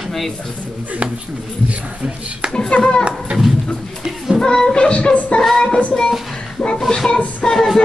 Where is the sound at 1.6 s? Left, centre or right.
Right.